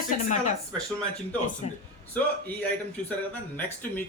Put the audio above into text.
అన్నమాట. Special matching తో వస్తుంది. సో ఈ ఐటమ్ చూసారు కదా, నెక్స్ట్ మీకు.